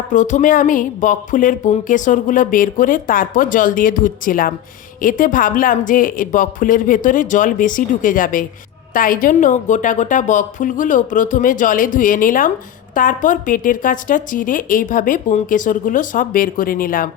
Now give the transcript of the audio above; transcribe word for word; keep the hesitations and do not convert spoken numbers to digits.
প্রথমে আমি বকফুলের পুংকেশরগুলো বের করে তারপর জল দিয়ে ধুচ্ছিলাম। এতে ভাবলাম যে বকফুলের ভেতরে জল বেশি ঢুকে যাবে, তাই জন্য গোটা গোটা বকফুলগুলো প্রথমে জলে ধুয়ে নিলাম। তারপর পেটের কাছটা চিরে এইভাবে পুংকেশরগুলো সব বের করে নিলাম।